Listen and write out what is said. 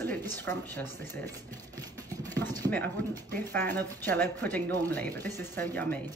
Absolutely scrumptious this is. I must admit, I wouldn't be a fan of Jell-O pudding normally, but this is so yummy.